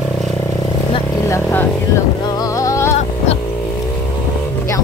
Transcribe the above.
La ilaha illallah. Yang